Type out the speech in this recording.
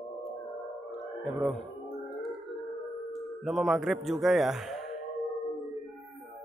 Ya bro. Udah mau maghrib juga ya.